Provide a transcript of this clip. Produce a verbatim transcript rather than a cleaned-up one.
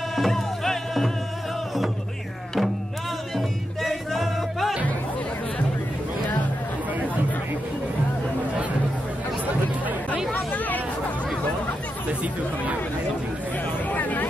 The seafood coming out with something.